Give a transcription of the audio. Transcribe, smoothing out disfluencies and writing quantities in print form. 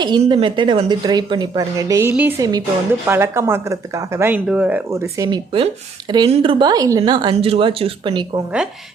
இந்த மெத்தடை வந்து ட்ரை பண்ணி பாருங்கள். டெய்லி சேமிப்பை வந்து பழக்கமாக்குறதுக்காக தான் இந்த ஒரு சேமிப்பு. 2 ரூபாய் இல்லைன்னா 5 ரூபா சூஸ் பண்ணிக்கோங்க.